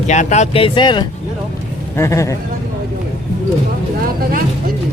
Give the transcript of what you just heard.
Shout out kay sir.